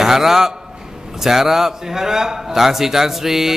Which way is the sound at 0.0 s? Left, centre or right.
Centre.